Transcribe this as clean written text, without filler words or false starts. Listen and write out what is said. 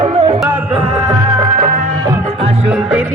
আসুন দিদি।